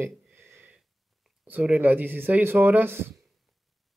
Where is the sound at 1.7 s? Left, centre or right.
Right.